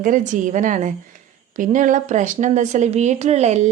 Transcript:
ജീവനാണ്. പിന്നെയുള്ള പ്രശ്നം എന്താ വെച്ചാൽ വീട്ടിലുള്ള